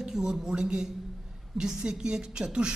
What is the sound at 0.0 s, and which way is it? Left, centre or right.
A woman's voice, centre.